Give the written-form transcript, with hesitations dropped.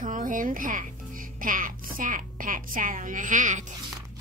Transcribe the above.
Call him Pat. Pat sat on a hat.